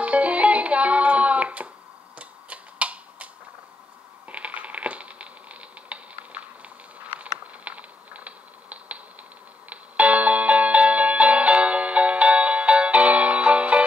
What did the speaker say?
(no speech)